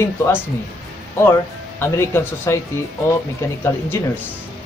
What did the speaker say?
To ASME, or American Society of Mechanical Engineers.